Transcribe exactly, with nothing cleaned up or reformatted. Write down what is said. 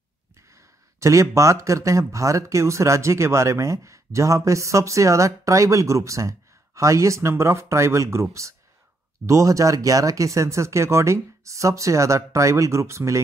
चलिए बात करते हैं भारत के उस राज्य के बारे में जहां पे सबसे ज्यादा ट्राइबल ग्रुप्स हैं, highest number of tribal groups. दो हज़ार ग्यारह के सेंसस के अकॉर्डिंग सबसे ज्यादा ट्राइबल ग्रुप्स मिले।